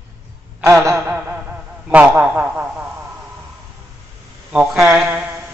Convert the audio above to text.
À, 1 1 2.